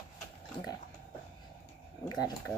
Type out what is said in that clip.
Okay. We gotta go.